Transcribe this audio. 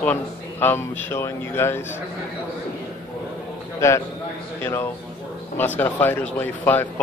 One I'm showing you guys that, you know, Mascara Fighters weigh 5.